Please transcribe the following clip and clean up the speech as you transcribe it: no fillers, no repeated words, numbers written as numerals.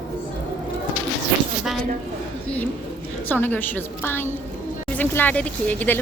Neyse ben yiyeyim. Sonra görüşürüz. Bye. Bizimkiler dedi ki gidelim.